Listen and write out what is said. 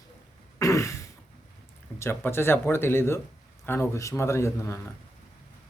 చెప్పచ్చో చెప్పకూడదో తెలీదు, కానీ ఒక విషయం మాత్రం చెప్తున్నాను అన్న.